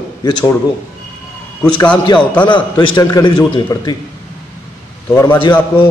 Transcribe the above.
ये छोड़ दो। कुछ काम किया होता ना तो स्टंट करने की जरूरत नहीं पड़ती। तो वर्मा जी आपको।